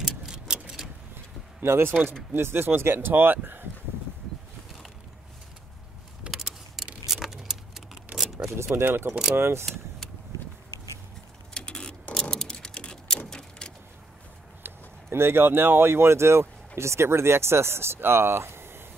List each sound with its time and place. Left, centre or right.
0.0 s tick-tock: centre
1.1 s a sound: right
2.3 s speech: right
6.3 s a sound: centre
7.1 s vehicle: centre
8.2 s shuffling cards: centre
8.7 s speech: right
11.5 s clock: centre
12.2 s a sound: centre
14.6 s speech: right